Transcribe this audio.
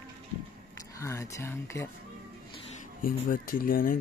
Ah, c'è anche il bottiglione.